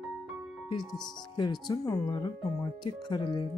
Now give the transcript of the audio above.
Biz de sizler için onların romantik karelerini